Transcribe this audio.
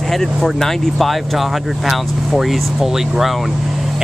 Headed for 95 to 100 pounds before he's fully grown.